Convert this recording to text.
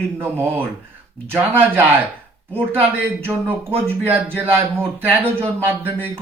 মহল। জানা যায়, পোর্টালের জন্য কোচবিহার জেলায় মোট 13 জন মাধ্যমিক।